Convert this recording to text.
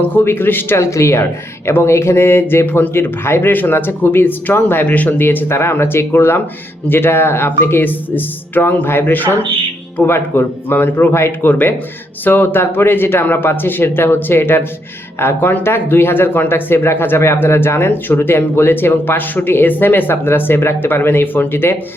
খুবই crystal clear. এবং এখানে যে ফোনটির ভাইব্রেশন আছে, খুবই স্ট্রং ভাইব্রেশন দিয়েছে তারা, আমরা চেক করলাম, যেটা আপনাকে strong vibration provide করবে। সো তারপরে যেটা আমরা পাচ্ছি সেটা হচ্ছে এটার contact, 2000 contact save রাখা যাবে, আপনারা জানেন, শুরুতে আমি বলেছি। এবং 500টি SMS আপনারা সেভ রাখতে পারবেন এই ফোনটিতে।